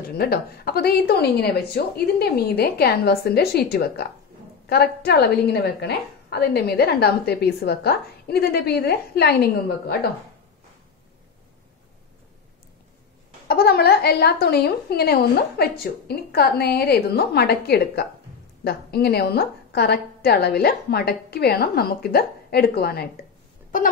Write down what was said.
കേട്ടോ. അപ്പൊ ഈ തുണി ഇങ്ങനെ വെച്ചു. ഇതിന്റെ മീതെ ക്യാൻവാസിന്റെ ഷീറ്റ് വെക്കാം. കറക്റ്റ് അളവിൽ ഇങ്ങനെ വെക്കണേ. അതിന്റെ മീതെ രണ്ടാമത്തെ പീസ് വെക്കാം. ഇനി ഇതിന്റെ മീതെ ലൈനിങ്ങും വെക്കുക കേട്ടോ. അപ്പൊ നമ്മൾ എല്ലാ തുണിയും ഇങ്ങനെ ഒന്ന് വെച്ചു. ഇനി നേരെ ഇതൊന്ന് മടക്കി എടുക്കാം. ഇതാ ഇങ്ങനെ ഒന്ന് കറക്റ്റ് അളവിൽ മടക്കി വേണം നമുക്കിത് എടുക്കുവാനായിട്ട്. അപ്പൊ